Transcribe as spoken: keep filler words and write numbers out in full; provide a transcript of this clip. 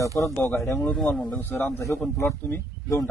परत भाऊ गाड्यामुळे तुम्हाला म्हणलं सर, आमचा हे पण प्लॉट तुम्ही घेऊन.